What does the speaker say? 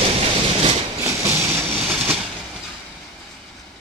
(no speech)